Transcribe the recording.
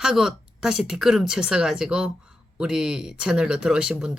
하고 다시 뒷걸음 쳐서 가지고 우리 채널로 들어오신 분들.